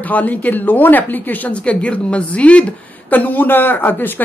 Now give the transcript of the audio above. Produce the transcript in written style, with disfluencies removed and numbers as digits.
उठा ली कि loan applications के गिर्द मजीद कानून।